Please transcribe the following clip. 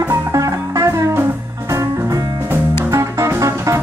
(no speech)